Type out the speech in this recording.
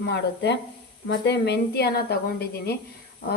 ಮಾಡುತ್ತೆ. ಮತ್ತು ಮೆಂತ್ಯನ ತಗೊಂಡಿದ್ದೀನಿ.